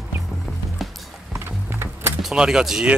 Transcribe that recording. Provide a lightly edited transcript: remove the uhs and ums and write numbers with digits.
隣が GS。